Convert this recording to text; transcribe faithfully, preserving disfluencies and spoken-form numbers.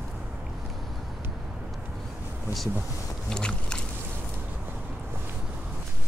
Спасибо.